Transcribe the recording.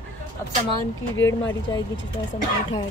अब सामान की रेड मारी जाएगी, जितना सामान उठाया।